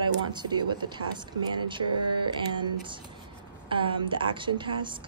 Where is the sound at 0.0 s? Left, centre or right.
Centre.